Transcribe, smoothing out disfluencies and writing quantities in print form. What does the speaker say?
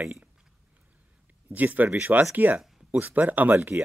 जिस पर विश्वास किया उस पर अमल किया।